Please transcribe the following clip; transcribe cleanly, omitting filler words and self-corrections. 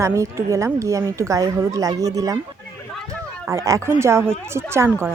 আমি একটু গেলাম, গিয়ে আমি একটু গায়ে হলুদ লাগিয়ে দিলাম। আর এখন যাওয়া হচ্ছে চান করা।